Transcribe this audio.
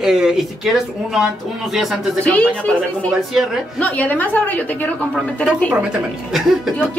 Y si quieres, unos días antes de campaña para ver cómo va el cierre. No, y además ahora yo te quiero comprometer a ti. Comprométeme a mí. Yo